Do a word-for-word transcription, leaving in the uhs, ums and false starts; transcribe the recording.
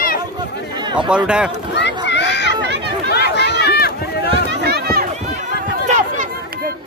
Upper उठायो।